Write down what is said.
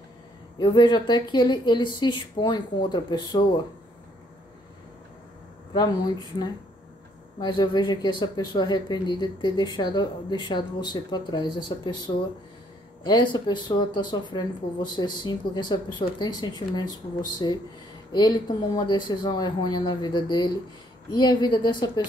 Eu vejo até que ele se expõe com outra pessoa, para muitos, né? Mas eu vejo aqui essa pessoa arrependida de ter deixado você para trás. Essa pessoa tá sofrendo por você sim, porque essa pessoa tem sentimentos por você. Ele tomou uma decisão errônea na vida dele. E a vida dessa pessoa.